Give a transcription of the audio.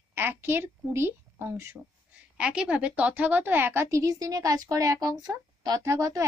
1/20 অংশ। একইভাবে তথাগত একা 30 দিনে কাজ করে এক অংশ, তথাগত।